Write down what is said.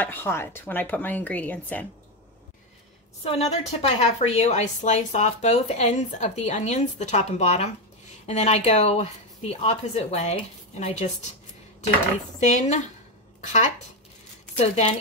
Hot when I put my ingredients in. So another tip I have for you, I slice off both ends of the onions, the top and bottom, and then I go the opposite way and I just do a thin cut. So then